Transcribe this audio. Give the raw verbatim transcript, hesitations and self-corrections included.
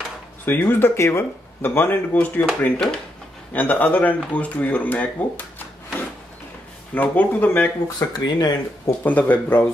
So use the cable, the one end goes to your printer and the other end goes to your MacBook. Now go to the MacBook screen and open the web browser.